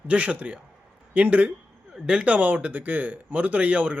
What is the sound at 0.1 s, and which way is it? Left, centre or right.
Speech, right.